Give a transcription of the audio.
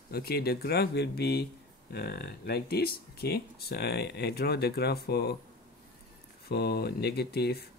Okay, the graph will be like this. Okay, so I draw the graph for negative.